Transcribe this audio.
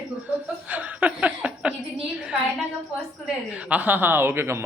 ఇది నీళ్ళు పైన పోసుకునేది. ఆహాహా, ఓకే.